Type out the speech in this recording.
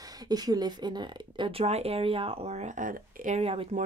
If you live in a dry area or an area with more